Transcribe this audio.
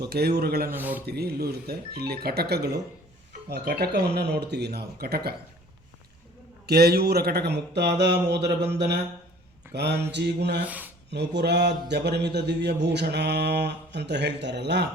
ಕೇಯೂರಗಳನ್ನು ನೋಡ್ತೀವಿ, ಇಲ್ಲೂ ಇರುತ್ತೆ. ಇಲ್ಲಿ ಕಟಕಗಳು, ಆ ಕಟಕವನ್ನು ನೋಡ್ತೀವಿ ನಾವು. ಕಟಕ, ಕೇಯೂರ ಕಟಕ ಮುಕ್ತಾದ ಮೋದರ ಬಂಧನ ಕಾಂಚಿ ಗುಣ ನೂಪುರಾದ್ಯಪರಿಮಿತ ದಿವ್ಯಭೂಷಣ ಅಂತ ಹೇಳ್ತಾರಲ್ಲ.